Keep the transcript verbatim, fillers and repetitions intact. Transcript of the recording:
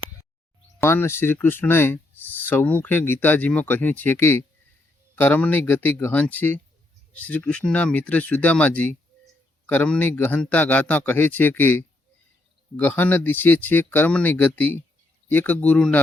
ભગવાન શ્રીકૃષ્ણએ સૌમુખે ગીતાજીમાં કહ્યું છે કે કર્મની ગતિ ગહન છે. શ્રીકૃષ્ણના મિત્ર સુદામાજી કર્મની ગહનતા ગાતા કહે છે કે ગહન દિશે છે કર્મની ગતિ, એક ગુરુના.